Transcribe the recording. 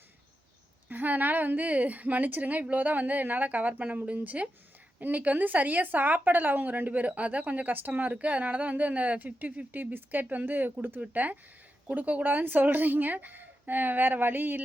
அதனால் வந்து மன்னிச்சிடுங்க, இவ்வளோ தான் வந்து என்னால் கவர் பண்ண முடிஞ்சுச்சு. இன்றைக்கி வந்து சரியாக சாப்பிடலை அவங்க ரெண்டு பேரும், அதான் கொஞ்சம் கஷ்டமாக இருக்குது. அதனால தான் வந்து அந்த 50-50 பிஸ்கட் வந்து கொடுத்து விட்டேன். கொடுக்கக்கூடாதுன்னு சொல்கிறீங்க, வேறு வழி.